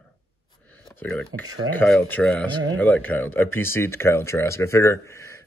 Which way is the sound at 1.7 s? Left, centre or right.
Centre.